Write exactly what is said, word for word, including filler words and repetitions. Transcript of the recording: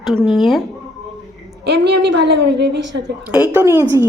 একটু নিয়ে। এমনি এমনি ভালো লাগবে না, গ্রেভির সাথে খাও। এই তো নিয়েছি।